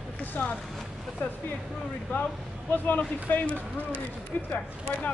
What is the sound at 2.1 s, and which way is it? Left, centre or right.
Speech, left.